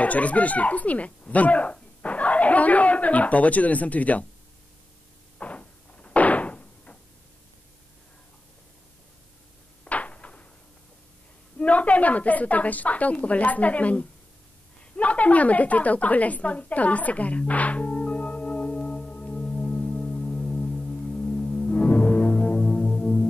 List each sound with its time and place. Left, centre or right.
0.0 s a woman's voice: left
5.4 s door: left
9.8 s a sound: left
11.5 s a woman's voice: left
15.0 s a sound: left
21.8 s music: left